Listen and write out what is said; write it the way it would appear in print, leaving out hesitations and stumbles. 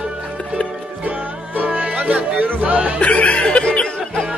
Wasn't that beautiful?